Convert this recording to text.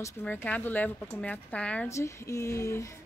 No supermercado, levo pra comer à tarde e...